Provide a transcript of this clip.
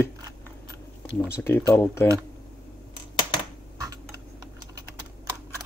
Pannaan sekin talteen.